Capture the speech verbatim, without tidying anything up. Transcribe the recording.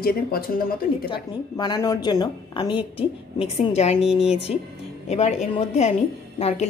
নিজেদের পছন্দ মতো নিতে পারেন। চাটনি বানানোর জন্য আমি একটি মিক্সিং জার নিয়ে নিয়েছি। এবার এর মধ্যে আমি নারকেল।